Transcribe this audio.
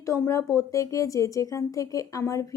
তোমরা প্রত্যেকে যে যেখান থেকে আমার।